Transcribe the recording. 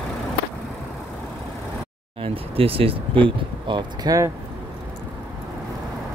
And this is the boot of the car.